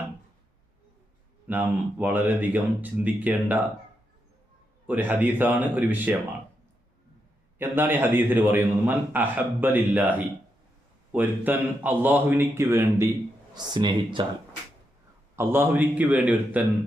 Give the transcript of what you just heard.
നാം വളരെയധികം ചിന്തിക്കേണ്ട ഒരു ഹദീസാണ്, ഒരു വിഷയമാണ്. എന്താണ് ഈ ഹദീസിൽ പറയുന്നത്? മൻ അഹബ്ബ ലില്ലാഹി, ഒരുത്തൻ അള്ളാഹുവിനിക്ക് വേണ്ടി സ്നേഹിച്ചാൽ, അള്ളാഹുവിനിക്ക് വേണ്ടി ഒരുത്തൻ